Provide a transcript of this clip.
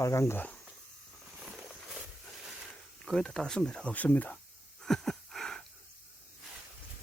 빨간 거. 거의 다 땄습니다. 없습니다.